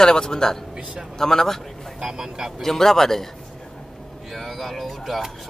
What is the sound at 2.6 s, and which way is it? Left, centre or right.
Speech, centre.